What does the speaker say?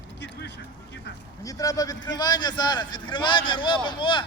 Никит, выше, Никита. Мені треба відкривання зараз. Відкривання робимо.